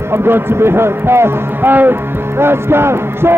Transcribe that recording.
I'm going to be heard. Let's go.